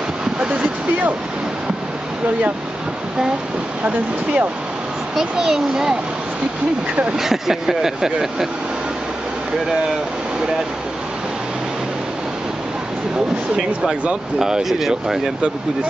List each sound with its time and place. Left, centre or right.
0.5 s vehicle: right
3.8 s speech: right
5.1 s speech: centre
7.2 s speech: centre
14.4 s speech: centre